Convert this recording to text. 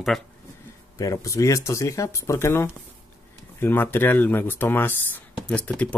Comprar. Pero pues vi estos y dije, ah, pues ¿por qué no? El material me gustó más este tipo.